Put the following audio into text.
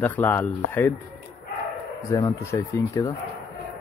داخلة على الحيط زي ما أنتم شايفين كده.